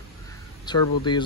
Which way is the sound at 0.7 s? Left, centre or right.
Centre.